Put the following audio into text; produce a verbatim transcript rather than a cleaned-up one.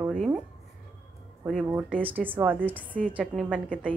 कटोरी में। और ये बहुत टेस्टी स्वादिष्ट सी चटनी बन के तैयार।